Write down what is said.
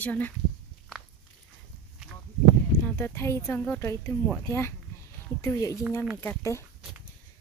Cho nè. Nó tôi thấy trong cái rồi tôi muộn thế, tôi vậy gì nhà mình cả tê.